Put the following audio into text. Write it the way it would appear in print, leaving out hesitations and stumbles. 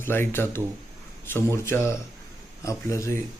Light जातो, समोरच्या आपलं जे.